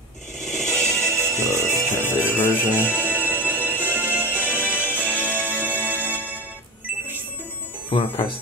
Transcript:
So translated version. You want to press